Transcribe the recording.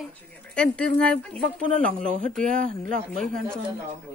Entir ngai vak pawn a lang lo hetia han lak mai hian chuan.